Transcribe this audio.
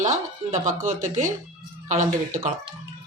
நல்லா இந்த பக்குவத்துக்கு கலந்து விட்டுக்கணும்.